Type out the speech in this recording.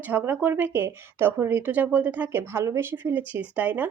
ঝগড়া করবে কে? তখন ঋতুজা বলতে থাকে, ভালোবেসে ফেলেছিস তাই না?